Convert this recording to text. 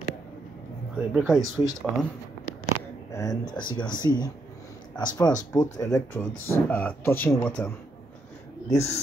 The breaker is switched on, and as you can see, as far as both electrodes are touching water, this